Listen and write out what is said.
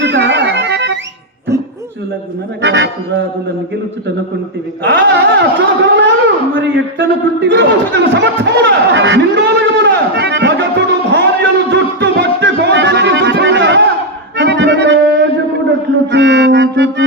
తుచ్చులకు నరకాసురాదులను గెలుచుటనుకుంటివి. మరి ఎట్టనుకుంటివి? సమక్షమున నిండోలయమున భగతుడు భార్యను జుట్టు బట్టి కోకలుచుచుండ అప్రయోజకుడట్లు చూచుచు.